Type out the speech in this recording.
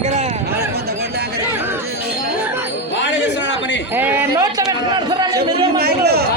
వాడే చేస్తున్నాడు ఆ పని. నోట్లో పెట్టుకున్నాడు సార్ మీరే మనుషులు.